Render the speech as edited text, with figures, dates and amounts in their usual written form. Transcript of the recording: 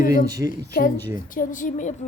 Birinci, ikinci. Kendi şeyimi yapıyorum.